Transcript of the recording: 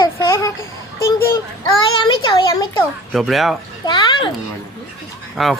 จริงๆเออยังไม่จบยังไม่จบ จบแล้ว ยัง อ้าว